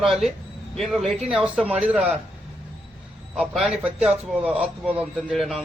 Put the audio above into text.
ಅಲ್ಲಿ ಏನಾರ ಲೈಟಿನ ವ್ಯವಸ್ಥೆ ಮಾಡಿದ್ರೆ ಆ ಪ್ರಾಣಿ ಪತ್ತೆ ಹಚ್ಬೋದು ಅಂತಂದೇಳಿ ನಾನು.